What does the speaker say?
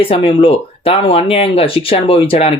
సమయంలో తాను అన్యాయంగా శిక్ష అనుభవించడానికి.